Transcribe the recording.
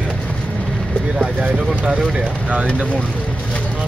ഈ രാജാവിന്റെ കൊട്ടാരം എവിടെയാ? അതിന്റെ മുകളിൽ.